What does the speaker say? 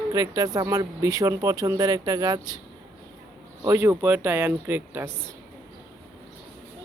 ক্রেকটাস আমার ভীষণ পছন্দের একটা গাছ। ওই যে উপরে টায়ান ক্রেকটাস।